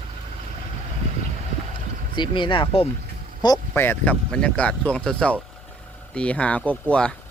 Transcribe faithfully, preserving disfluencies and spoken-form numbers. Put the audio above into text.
สิบมีนาคมหกแปดครับบรรยากาศช่วงเช้าๆ ตีห้ากว่า